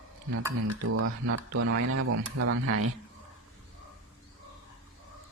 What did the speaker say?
น็อตหนึ่งตัวน็อตตัวน้อยนะครับผมระวังหาย